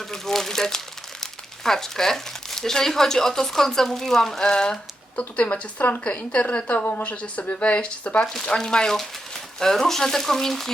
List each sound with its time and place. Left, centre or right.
0.0 s crumpling: centre
1.2 s speech: centre
5.8 s a woman's voice: left
8.3 s speech: centre